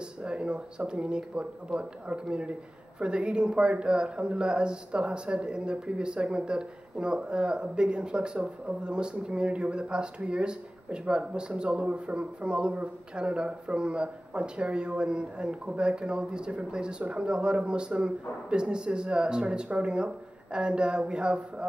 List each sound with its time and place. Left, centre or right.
0.2 s a man's voice: centre